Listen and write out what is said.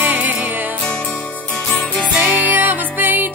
They say I was made.